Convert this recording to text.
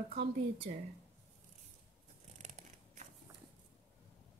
Computer.